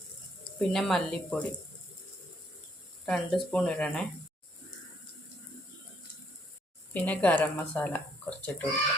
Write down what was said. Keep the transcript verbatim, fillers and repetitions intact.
പിന്നെ മല്ലിപ്പൊടി രണ്ട് സ്പൂൺ ഇടണേ. പിന്നെ ഗരം മസാല കുറച്ചിട്ട് കൊടുക്കാം.